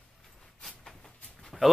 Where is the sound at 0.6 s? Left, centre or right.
Centre.